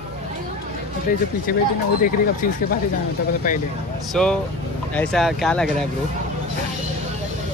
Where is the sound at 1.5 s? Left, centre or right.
Left.